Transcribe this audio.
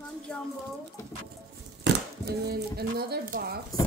From Jumbo. And then another box.